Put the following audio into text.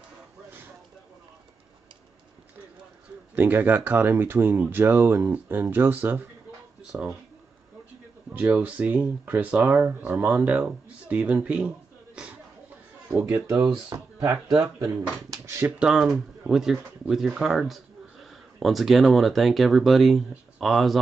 Think I got caught in between Joe and Joseph. So Joe C, Chris R, Armando, Stephen P. We'll get those packed up and shipped on with your cards. Once again, I want to thank everybody. As